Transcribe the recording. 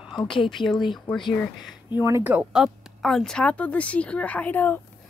Okay, Peely, we're here. You want to go up on top of the secret hideout?